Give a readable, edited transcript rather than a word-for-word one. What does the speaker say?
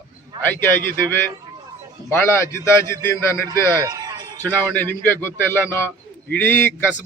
ಆಯ್ಕೆ ಆಗಿದ್ದೀವಿ. ಭಾಳ ಜಿದ್ದಾಜಿದ್ದಿಯಿಂದ ನಡೆದ ಚುನಾವಣೆ, ನಿಮಗೆ ಗೊತ್ತೆಲ್ಲನೋ. ಇಡೀ ಕಸಬಾ.